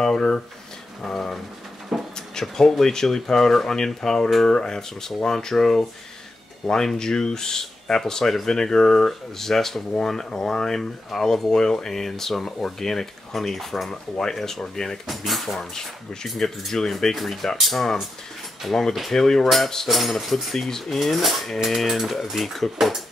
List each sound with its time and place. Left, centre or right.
1.0 s speech: centre
1.9 s a sound: centre
2.4 s speech: centre
12.4 s speech: centre
12.6 s speech: centre
13.8 s speech: left
15.0 s speech: centre
15.7 s speech: centre
16.3 s speech: centre
19.1 s speech: centre
19.9 s speech: centre
20.5 s speech: centre